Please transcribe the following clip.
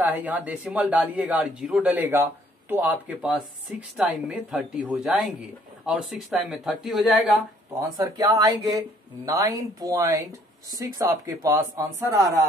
है, यहाँ डेसिमल डालिएगा और जीरो डलेगा तो आपके पास 6 टाइम में 30 हो जाएंगे, और 6 टाइम में 30 हो जाएगा तो आंसर क्या आएंगे, 9.6 आपके पास आंसर आ रहा।